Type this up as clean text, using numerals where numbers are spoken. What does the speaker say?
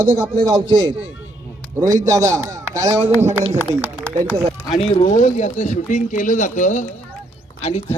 आपल्या गावचे आहेत, रोहित दादा, टाळ्या वाजवा सगळ्यांसाठी त्यांच्यासाठी. आणि रोज याचं शूटिंग केलं जातं आणि.